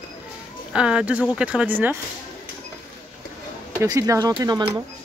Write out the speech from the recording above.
À 2,99 €. Il y a aussi de l'argenté normalement.